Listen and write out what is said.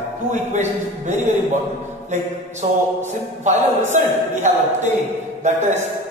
Two equations very, very important. Like, so final result we have obtained, that is